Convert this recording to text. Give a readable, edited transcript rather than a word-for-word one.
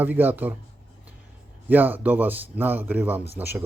Nawigator. Ja do Was nagrywam z naszego